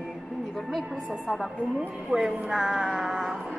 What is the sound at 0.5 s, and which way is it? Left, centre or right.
Speech, centre.